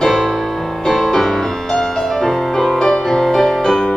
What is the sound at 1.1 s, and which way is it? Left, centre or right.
Music, centre.